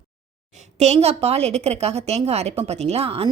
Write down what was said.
தேங்காய் பால் எடுக்கிறதுக்காக தேங்காய் அரைப்போம் பார்த்தீங்களா,